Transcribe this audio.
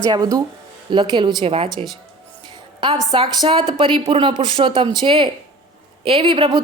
જે આ બધું લખેલું છે વાંચે છે. આપ સાક્ષાત પરિપૂર્ણ પુરુષોત્તમ છે એવી પ્રભુ.